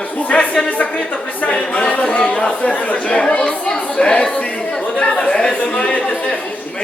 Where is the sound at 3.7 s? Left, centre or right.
Left.